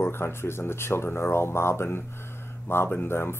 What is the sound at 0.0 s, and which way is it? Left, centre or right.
Speech, left.